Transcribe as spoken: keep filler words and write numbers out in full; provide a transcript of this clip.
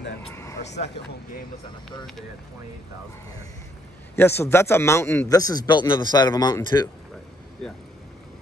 And then our second home game was on a Thursday at twenty-eight thousand here. Yeah, so that's a mountain. This is built into the side of a mountain too. Right. Yeah.